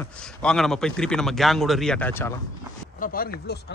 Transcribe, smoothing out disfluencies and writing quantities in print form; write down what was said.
வாங்க நம்ம போய் திருப்பி நம்ம கேங்கோட ரீ அட்டாச் ஆகலாம். ஆனால் பாருங்க இவ்வளோ.